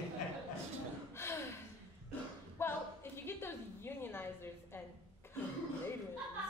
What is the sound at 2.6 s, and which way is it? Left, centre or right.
A woman's voice, left.